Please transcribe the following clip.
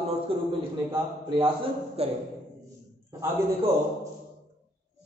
Notes के रूप में लिखने का प्रयास करें। आगे देखो।